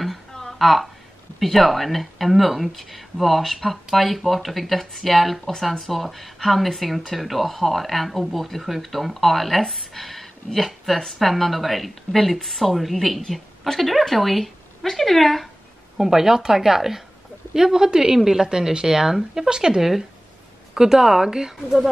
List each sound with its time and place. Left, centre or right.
0.3 s a sound: centre
0.6 s a woman's voice: centre
16.0 s a woman's voice: centre